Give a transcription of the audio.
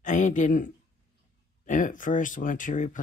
I didn't at first want to